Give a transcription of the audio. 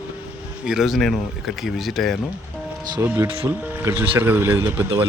ఈరోజు నేను ఇక్కడికి విజిట్ అయ్యాను. So beautiful. ఇక్కడ చూశారు కదా, విలేజ్లో పెద్దవాళ్ళు.